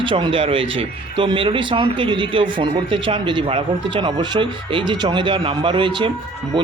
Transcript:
চং দেওয়া রয়েছে। তো মেলোডি সাউন্ডকে যদি কেউ ফোন করতে চান, যদি ভাড়া করতে চান, অবশ্যই এই যে চঙে দেওয়ার নাম্বার রয়েছে।